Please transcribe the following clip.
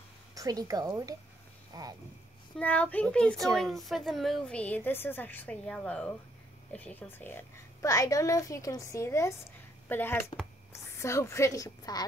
Pretty gold. And now Pingping's going for the movie. This is actually yellow, if you can see it. But I don't know if you can see this, but it has so pretty patterns.